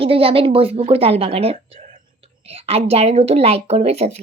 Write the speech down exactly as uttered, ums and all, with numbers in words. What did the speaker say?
কিন্তু যাবেন বোসপুকুর তালবাগানে। আর যারা নতুন, লাইক করবেন, সাবস্ক্রাইব।